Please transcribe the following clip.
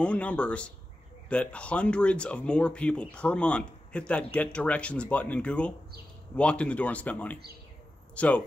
Own numbers that hundreds of more people per month hit that get directions button in Google, walked in the door and spent money. So